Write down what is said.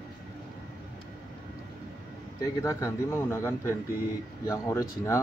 Oke, kita ganti menggunakan Bendix yang original.